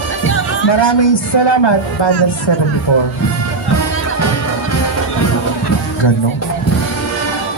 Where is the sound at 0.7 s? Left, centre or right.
Left.